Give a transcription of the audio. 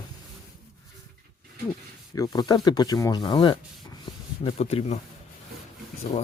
Ну, його протерти потім можна, але не потрібно залазити.